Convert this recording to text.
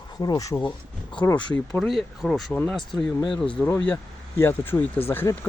Хорошої пори, хорошого настрою, миру, здоров'я. Я то, чуєте, захрипка.